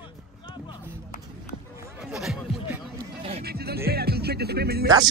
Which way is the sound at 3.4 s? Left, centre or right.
Right.